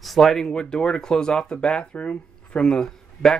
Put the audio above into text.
Sliding wood door to close off the bathroom from the back.